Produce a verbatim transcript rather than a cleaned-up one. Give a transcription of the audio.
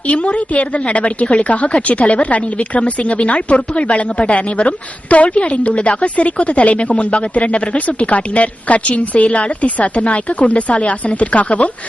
இம்முறை தேர்தல் நடவடிக்கைகளுக்காக கட்சித் தலைவர் ரணில் விக்ரமசிங்கவினால் பொறுப்புகள் வழங்கப்பட்ட அனைவரும் தோல்வியடைந்துள்ளதாக சிறிகொத்த தலைமையகம் முன்பாக திரண்டவர்கள் சுட்டிக்காட்டினர். கட்சியின் செயலாளர் திசா அத்தநாயக்க குண்டசாலை ஆசனத்திற்காகவும்,